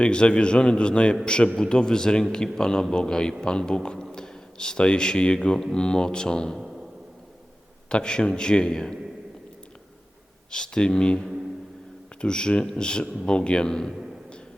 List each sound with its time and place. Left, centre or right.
0.0 s a man's voice: centre
7.9 s a man's voice: centre
10.5 s a man's voice: centre
12.2 s a man's voice: centre